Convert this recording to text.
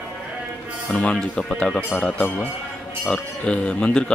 हनुमान जी का पताका फहराता हुआ। और मंदिर का।